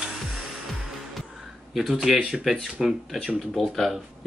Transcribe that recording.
И тут я еще 5 секунд о чем-то болтаю.